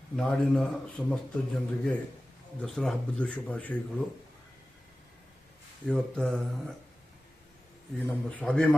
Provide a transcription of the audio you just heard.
ನಾಡಿನ ಸಮಸ್ತ ಜನರಿಗೆ ದಸರಾ ಹಬ್ಬದ ಶುಭಾಶಯಗಳು. ಇವತ್ತು ಈ ನಮ್ಮ ಸ್ವಾಭಿಮಾನ.